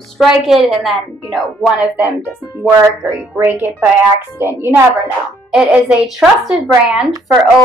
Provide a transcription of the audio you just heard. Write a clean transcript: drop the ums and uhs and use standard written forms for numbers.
Strike it and then, you know, one of them doesn't work or you break it by accident. You never know. It is a trusted brand for